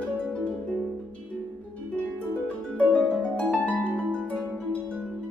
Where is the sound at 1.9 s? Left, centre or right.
Centre.